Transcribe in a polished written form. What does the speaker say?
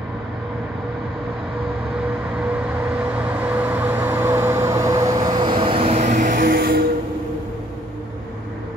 (no speech)